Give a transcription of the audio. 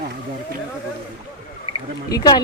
ഈ.